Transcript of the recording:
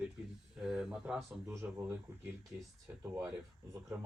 Під матрасом дуже велику кількість товарів, зокрема.